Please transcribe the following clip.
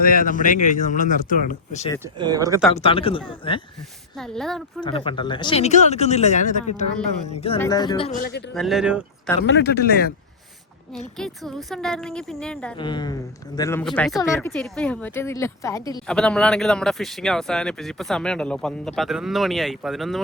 അതെ, നമ്മുടെയും കഴിഞ്ഞ് നമ്മൾ നിർത്തുവാണ്. പക്ഷേ ഇവർക്ക് തണുക്കുന്നു. നല്ല തണുപ്പുണ്ട്. തണുപ്പുണ്ടല്ലേ? പക്ഷെ എനിക്ക് തണുക്കുന്നില്ല. ഞാൻ ഇതൊക്കെ ഇട്ടിട്ടുണ്ടാണ്. എനിക്ക് നല്ലൊരു തെർമൽ ഇട്ടിട്ടില്ല ഞാൻ. എനിക്ക് ഷൂസ് ഉണ്ടായിരുന്നെങ്കിൽ പിന്നെ ഉണ്ടായിരുന്നു. എന്തായാലും നമുക്ക് പാക്കപ്പ് ചെയ്യാം. ഷൂസ് ഉള്ളവർക്ക് ചെരുപ്പ് ചെയ്യാൻ പറ്റുന്നില്ല, പാന്റ് ഇല്ല. അപ്പൊ നമ്മളാണെങ്കിൽ നമ്മുടെ ഫിഷിങ് അവസാനിപ്പിച്ചു. ഇപ്പൊ സമയമുണ്ടല്ലോ, 11 മണിയായി. 11.